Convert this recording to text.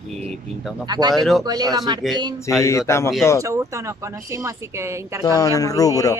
Y pinta unos cuadros. Acá tengo un colega así Martín. Sí, estamos todos. Mucho gusto, nos conocimos, así que intercambiamos todo en el rubro.